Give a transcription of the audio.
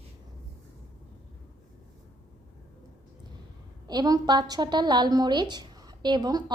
এবং 5-6টা লাল মরিচ এবং